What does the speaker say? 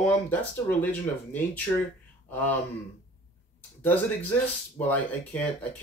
That's the religion of nature. Does it exist? Well, I can't.